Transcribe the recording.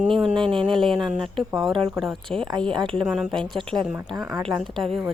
అన్నీ ఉన్నాయి నేనే లేను అన్నట్టు పావురాలు కూడా వచ్చాయి. అవి వాటిని మనం పెంచట్లేదు అనమాట. వాటింతట అవి.